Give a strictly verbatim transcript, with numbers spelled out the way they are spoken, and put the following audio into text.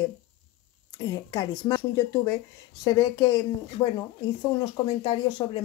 Eh, Carisma, un youtuber, se ve que, bueno, hizo unos comentarios sobre